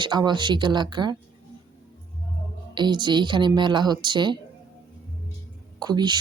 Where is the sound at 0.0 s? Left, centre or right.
Centre.